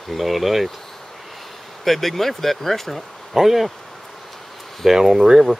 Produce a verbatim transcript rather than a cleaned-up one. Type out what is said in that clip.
No, it ain't. Pay big money for that in the restaurant. Oh, yeah. Down on the river.